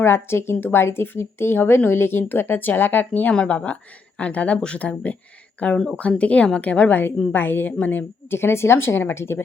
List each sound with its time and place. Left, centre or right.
0.0 s a woman's voice: left
5.7 s speech: centre
6.0 s a woman's voice: left
8.4 s speech: left